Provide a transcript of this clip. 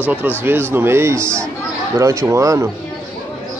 Outras vezes no mês, durante um ano.